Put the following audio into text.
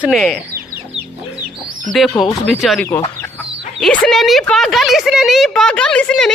उसने देखो उस बेचारी को, इसने नहीं पागल, इसने नहीं पागल, इसने नहीं।